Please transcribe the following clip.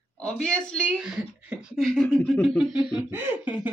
Obviously.